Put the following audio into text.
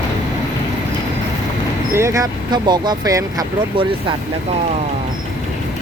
นี่ครับเขาบอกว่าแฟนขับรถบริษัทแล้วก็